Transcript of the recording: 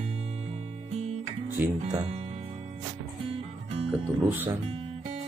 Cinta, ketulusan.